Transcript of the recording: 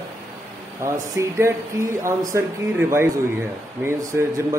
CTET की answer की revise हुई है, मीन्स जिन।